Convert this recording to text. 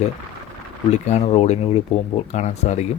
പുള്ളിക്കാനം റോഡിനൂടെ പോകുമ്പോൾ കാണാൻ സാധിക്കും.